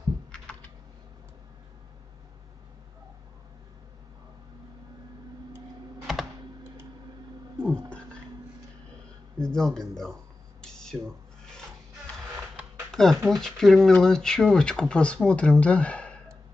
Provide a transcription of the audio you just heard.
Вот так. Видал, биндал. Все. Так, ну теперь мелочевочку посмотрим, да?